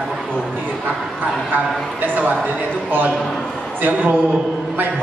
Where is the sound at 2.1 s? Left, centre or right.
Right.